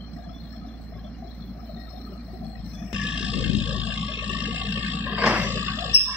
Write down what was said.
(no speech)